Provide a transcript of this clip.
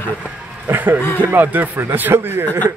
He came out different. That's really it.